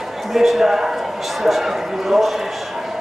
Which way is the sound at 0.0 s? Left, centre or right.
Centre.